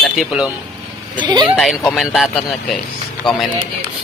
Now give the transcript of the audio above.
Tadi belum dimintain komentatornya guys. Komen.